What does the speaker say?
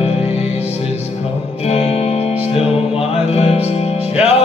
Race is complete, still my lips shall.